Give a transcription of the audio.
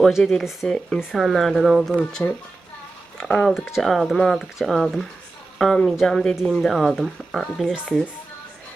Oje delisi insanlardan olduğum için aldıkça aldım, aldıkça aldım. Almayacağım dediğimde aldım. Bilirsiniz.